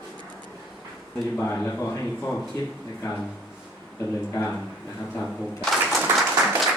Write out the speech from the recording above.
นโยบายแล้วก็ให้ข้อคิดในการ ดำเนินการนะครับตามโครงการ